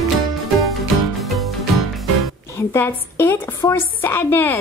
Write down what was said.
And that's it for Sadness.